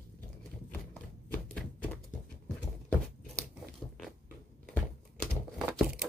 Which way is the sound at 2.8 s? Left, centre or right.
Centre.